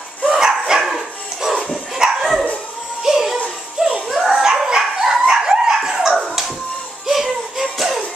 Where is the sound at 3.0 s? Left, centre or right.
Centre.